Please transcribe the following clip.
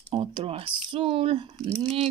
Otro azul, negro.